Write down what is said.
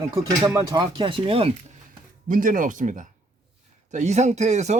그 계산만 정확히 하시면 문제는 없습니다. 자, 이 상태에서.